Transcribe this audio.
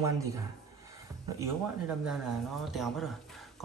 Ăn gì cả, nó yếu quá nên đâm ra là nó tèo mất rồi.